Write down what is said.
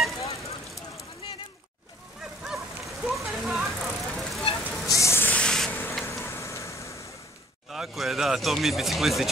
Tako je, da, to mi biciklisti.